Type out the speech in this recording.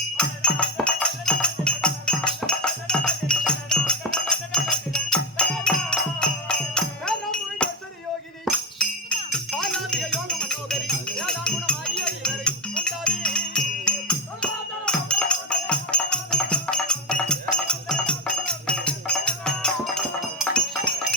யோகினி பாலாம்பிகை யோக மனோகரி வேதாங்குணமாகிய வீரரை.